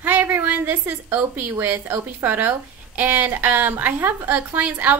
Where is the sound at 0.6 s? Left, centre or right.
Right.